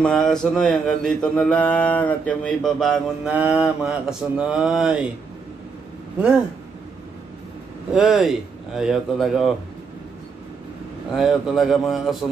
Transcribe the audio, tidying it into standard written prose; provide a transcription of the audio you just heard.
Mga kasunoy, hanggang dito na lang at kami babangon na, mga kasunoy. Na. Ay, ayaw talaga oh. Ayaw talaga, mga kasunoy.